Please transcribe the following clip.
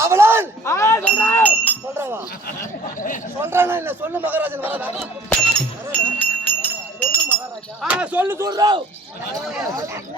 அவளால் சொல்றேன். சொல்றவா? சொல்றானா இல்ல? சொல்லு மகாராஜன். வரதா? சொல்லு மகாராஜா. சொல்லு சொல்றோம்.